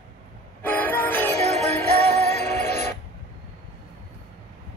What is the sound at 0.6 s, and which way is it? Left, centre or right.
Music, centre.